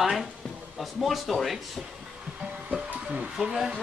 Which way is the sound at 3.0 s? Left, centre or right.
Right.